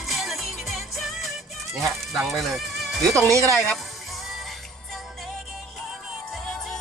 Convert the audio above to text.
นี่ฮะดังได้เลย หรือตรงนี้ก็ได้ครับ